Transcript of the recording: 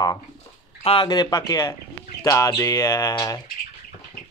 A kde pak je? Tady je.